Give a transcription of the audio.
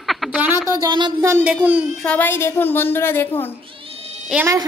জানা তো জনার্দন, দেখুন সবাই দেখুন বন্ধুরা দেখুন, এ আমার।